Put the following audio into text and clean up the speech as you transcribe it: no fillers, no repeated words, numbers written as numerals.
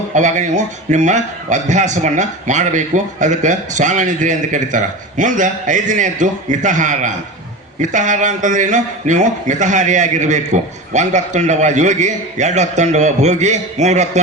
ಅವಾಗ ನೀವು ನಿಮ್ಮ ಅಭ್ಯಾಸವನ್ನು ಮಾಡಬೇಕು. ಅದಕ್ಕೆ ಶ್ವಾನ ನಿದ್ರೆ ಅಂತ ಕರೀತಾರೆ. ಮುಂದೆ ಐದನೆಯದ್ದು ಮಿತಹಾರ ಅಂತ. ಮಿತಹಾರ ಅಂತಂದ್ರೆ ಏನು? ನೀವು ಮಿತಹಾರಿಯಾಗಿರಬೇಕು. ಒಂದು ಹೊತ್ತುಂಡವ ಯೋಗಿ, ಎರಡು ಹೊತ್ತುಂಡವ ಭೋಗಿ, ಮೂರು ಹೊತ್ತು.